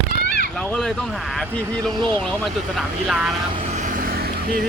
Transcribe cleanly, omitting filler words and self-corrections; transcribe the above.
เราก็เลยต้องหาที่ที่โล่งๆแล้วก็มาจุดสนามกีฬานะครับ ที่